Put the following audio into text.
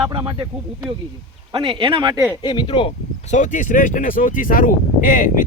આપણા માટે ખૂબ ઉપયોગી છે અને એના માટે એ મિત્રો સૌથી શ્રેષ્ઠ અને સૌથી સારું એ.